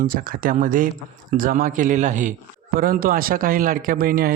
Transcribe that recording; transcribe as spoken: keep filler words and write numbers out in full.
खात्यामध्ये जमा केलेला आहे. परंतु अशा काही लाडक्या बहिणी आहेत.